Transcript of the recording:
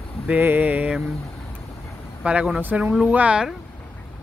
Para conocer un lugar.